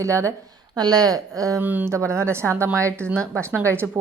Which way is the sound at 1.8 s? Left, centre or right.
Right.